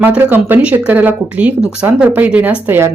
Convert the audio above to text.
मात्र कंपनी शेतकऱ्याला कुठलीही नुकसान भरपाई देण्यास तयार.